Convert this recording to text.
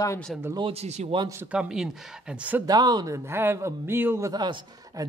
Times, and the Lord says He wants to come in and sit down and have a meal with us. And